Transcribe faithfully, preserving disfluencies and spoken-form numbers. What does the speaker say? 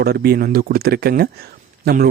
தொடர்பு எண் வந்து கொடுத்துருக்கேங்க. நம்மளோட.